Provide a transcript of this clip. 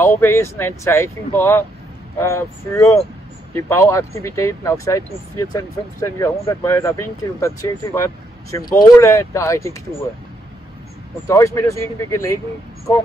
Bauwesen ein Zeichen war für die Bauaktivitäten, auch seit dem 14., 15. Jahrhundert war ja der Winkel und der Zirkel waren Symbole der Architektur. Und da ist mir das irgendwie gelegen gekommen.